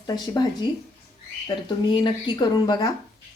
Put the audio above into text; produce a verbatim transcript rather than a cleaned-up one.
अशी भाजी, तर तुम्ही नक्की करून बघा.